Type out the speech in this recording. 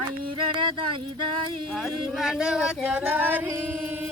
आई रड्या दाई दाई. मांडवाच्या दारी.